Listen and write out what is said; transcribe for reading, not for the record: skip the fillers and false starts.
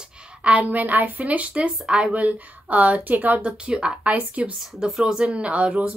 And when I finish this, I will take out the ice cubes, the frozen rose.